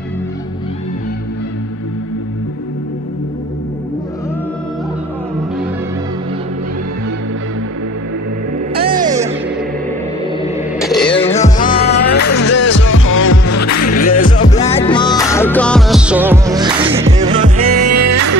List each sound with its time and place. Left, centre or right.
8.9 s music: centre
10.8 s music: centre
11.3 s music: centre
12.2 s music: left
13.3 s music: left
14.4 s music: centre
17.6 s music: right